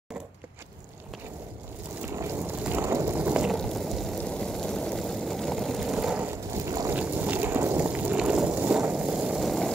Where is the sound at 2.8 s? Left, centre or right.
Right.